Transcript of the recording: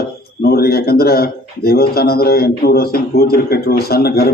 ನೋಡ್ರಿ, ಯಾಕಂದ್ರೆ ದೇವಸ್ಥಾನ ಅಂದ್ರೆ 800 ವರ್ಷದಿಂದ ಪೂಜ್ಯರು ಕಟ್ಟರು ಸಣ್ಣ ಗರ್ಭ.